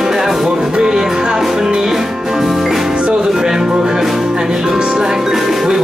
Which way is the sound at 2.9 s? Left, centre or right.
Centre.